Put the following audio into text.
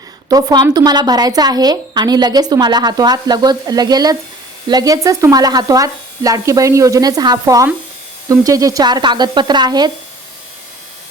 तो फॉर्म तुम्हाला भरायचा आहे आणि लगेच तुम्हाला हातोहात लगेचच तुम्हाला हातोहात लाडकी बहीण योजनेचा हा फॉर्म, तुमचे जे चार कागदपत्र आहेत.